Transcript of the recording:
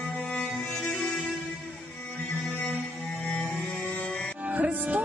Христос.